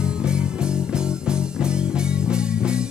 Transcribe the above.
(no speech)